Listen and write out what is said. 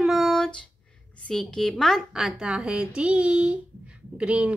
Much. C के बाद आता है डी। ग्रीन।